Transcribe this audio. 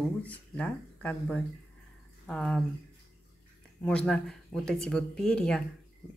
Да, как бы можно вот эти вот перья.